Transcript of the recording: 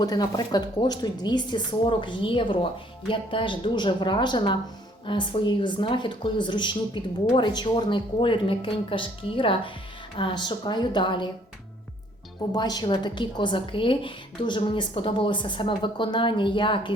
Наприклад, коштують 240 євро. Я теж дуже вражена своєю знахідкою, зручні підбори, чорний колір, м'якенька шкіра. Шукаю далі. Побачила такі козаки, дуже мені сподобалося саме виконання, якість.